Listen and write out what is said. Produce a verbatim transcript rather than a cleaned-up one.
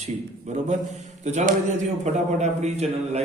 બરોબર? તો ચાલો વિદ્યાર્થીઓ, ફટાફટ આપણી ચેનલ લાઈક.